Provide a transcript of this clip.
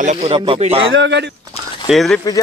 పాలకూర పప్ప. ఏది రిపీట్?